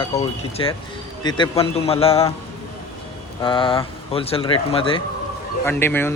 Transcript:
काका ओळखीचे आहेत, तिथे पण तुम्हाला होलसेल रेटमध्ये अंडी मिळून.